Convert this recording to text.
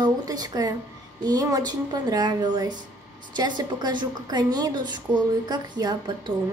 Уточкой, и им очень понравилось. Сейчас я покажу, как они идут в школу и как я потом.